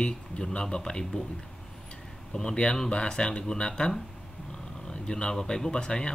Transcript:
jurnal Bapak Ibu gitu. Kemudian bahasa yang digunakan, jurnal Bapak Ibu bahasanya.